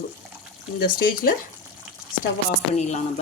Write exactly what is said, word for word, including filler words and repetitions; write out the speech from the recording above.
இந்த ஸ்டேஜில் stove off பண்ணிடலாம் நம்ம.